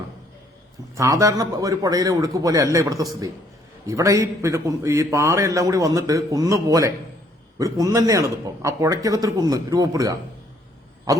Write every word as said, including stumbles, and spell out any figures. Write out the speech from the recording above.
സാധാരണ ഒരു പുഴയിലെ ഒഴുക്ക് പോലെ അല്ല ഇവിടുത്തെ സ്ഥിതി. ഇവിടെ ഈ പിന്നെ കു- ഈ പാറയെല്ലാം കൂടി വന്നിട്ട് കുന്ന് പോലെ ഒരു കുന്ന് തന്നെയാണ് ഇതിപ്പം. ആ പുഴയ്ക്കകത്തൊരു കുന്ന് രൂപപ്പെടുക. അത്.